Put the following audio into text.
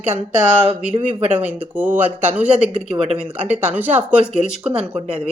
అంత విలువ ఇవ్వడం ఎందుకు? అది తనూజ దగ్గరికి ఇవ్వడం ఎందుకు? అంటే తనూజ ఆఫ్కోర్స్ గెలుచుకుంది అనుకోండి, అది.